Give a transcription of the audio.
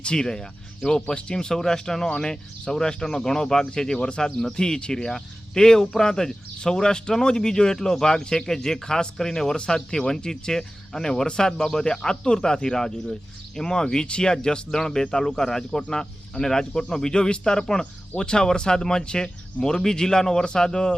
ઈચ્છી રહ્યા. એવો પશ્ચિમ સૌરાષ્ટ્રનો અને સૌરાષ્ટ્રનો ઘણો ભાગ છે જે વરસાદ નથી ઈચ્છી રહ્યા. તે ઉપરાંત જ સૌરાષ્ટ્રનો જ બીજો એટલો ભાગ છે કે જે ખાસ કરીને વરસાદથી વંચિત છે અને વરસાદ બાબતે આતુરતાથી રાહ જોઈ રહ્યો છે. એમાં વિછિયા, જસદણ બે તાલુકા રાજકોટના અને રાજકોટનો બીજો વિસ્તાર પણ ઓછા વરસાદમાં જ છે. મોરબી જિલ્લાનો વરસાદ.